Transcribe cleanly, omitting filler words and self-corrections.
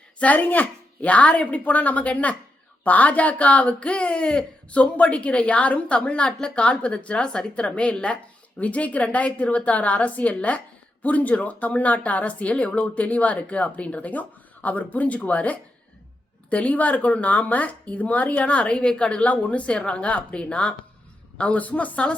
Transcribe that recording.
சரிங்க, யார் எப்படி போனா நமக்கு என்ன? பாஜகவுக்கு சொம்படிக்கிற யாரும் தமிழ்நாட்டுல கால் பதிச்சா சரித்திரமே இல்லை. விஜய்க்கு 2026 அரசியல்ல புரிஞ்சிரும் தமிழ்நாட்டு அரசியல் எவ்வளவு தெளிவா இருக்கு அப்படின்றதையும் அவர் புரிஞ்சுக்குவாரு. தெளிவா இருக்கணும். நாம இது மாதிரியான அரைவேக்காடுகள்லாம் ஒண்ணு சேர்றாங்க அப்படின்னா அவங்க சும்மா சல.